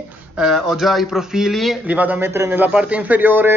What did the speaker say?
Ho già i profili, li vado a mettere nella parte inferiore.